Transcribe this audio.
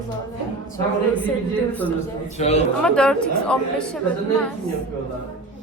Sen oraya gidebileceğini sanıyorsun. Ama 4x 15'e bölünmez. Yapıyorlar.